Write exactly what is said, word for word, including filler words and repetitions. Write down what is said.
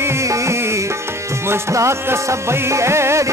مشتاق سڀئي اهڙي.